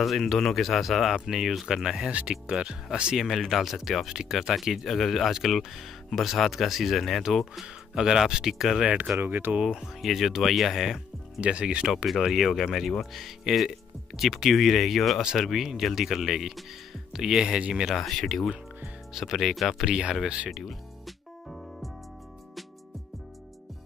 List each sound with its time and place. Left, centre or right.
0.0 s speech: centre
2.0 s speech: right
3.2 s speech: centre
7.6 s speech: centre
8.8 s speech: right
9.2 s speech: right
9.7 s speech: centre
11.4 s speech: right
12.1 s speech: centre
17.8 s speech: centre
19.9 s speech: centre
20.4 s speech: centre